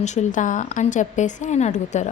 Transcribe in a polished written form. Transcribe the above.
మనుషులదా అని చెప్పేసి ఆయన అడుగుతారు.